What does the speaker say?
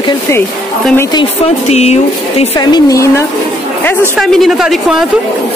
Que ele tem. Também tem infantil, tem feminina. Essas femininas tá de quanto?